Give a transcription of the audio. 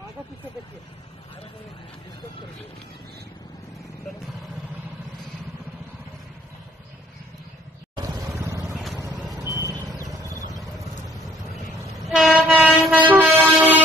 आगे पीछे देखिए।